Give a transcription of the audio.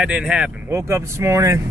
That didn't happen. Woke up this morning.